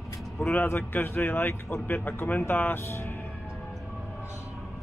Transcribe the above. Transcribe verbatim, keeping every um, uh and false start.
Budu rád za každý like, odběr a komentář.